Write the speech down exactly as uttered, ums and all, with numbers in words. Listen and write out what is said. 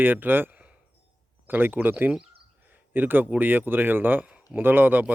ஏற்ற கலைக்கூடத்தின் இருக்கக்கூடிய குதிரைகள் தான். முதலாவதாக.